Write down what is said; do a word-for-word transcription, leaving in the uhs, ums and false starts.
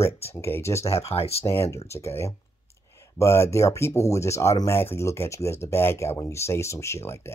Okay, just to have high standards, okay? But there are people who would just automatically look at you as the bad guy when you say some shit like that.